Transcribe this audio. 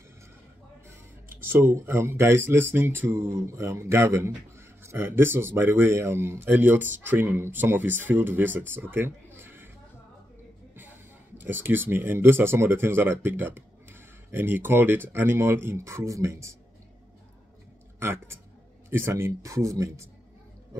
So, guys, listening to Gavin, this was, by the way, Elliot's training, some of his field visits, okay? Excuse me. And those are some of the things that I picked up. And he called it Animal Improvement Act. It's an improvement.